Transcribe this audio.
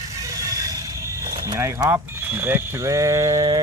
มีอะไรครับ T-Rex T-Rex.